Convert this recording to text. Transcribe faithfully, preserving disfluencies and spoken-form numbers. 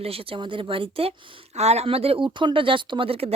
এসেছে আমাদের বাড়িতে। আর আমাদের উঠোনটা জাস্ট তোমাদেরকে।